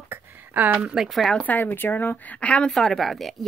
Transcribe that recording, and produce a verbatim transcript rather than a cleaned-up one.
Um, like for outside of a journal. I haven't thought about it yet.